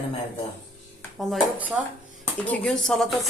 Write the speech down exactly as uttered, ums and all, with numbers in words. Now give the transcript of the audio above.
Benim evde. Vallahi yoksa iki gün salata.